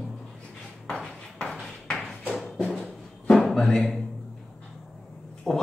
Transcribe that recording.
মানে।